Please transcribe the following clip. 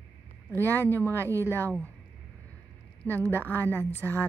Ayan yung mga ilaw ng daanan sa harap.